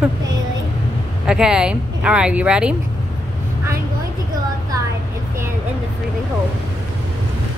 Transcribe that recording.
Bailey. Okay. All right, you ready? I'm going to go outside and stand in the freezing cold.